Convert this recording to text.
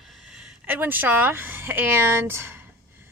Edwin Shaw, and